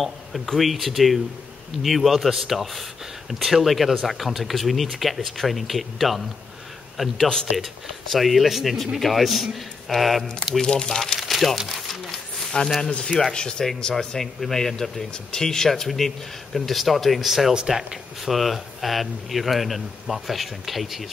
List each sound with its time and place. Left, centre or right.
0.0 s speech: centre
7.2 s speech: centre
8.1 s speech: centre
10.6 s speech: centre
11.1 s speech: centre
11.9 s a sound: centre
13.2 s speech: centre
13.9 s speech: centre
18.3 s speech: centre